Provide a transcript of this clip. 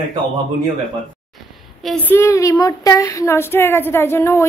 একটা অভাবনীয় ব্যাপার। এসির রিমোটটা নষ্ট হয়ে গেছে, তাই জন্য।